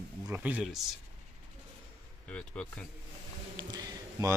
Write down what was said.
Vurabiliriz. Evet, bakın.